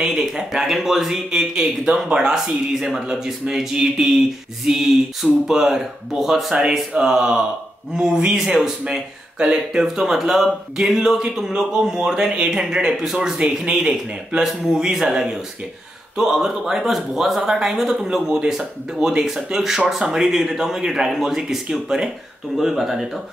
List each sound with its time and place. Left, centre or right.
0.0 s speech: centre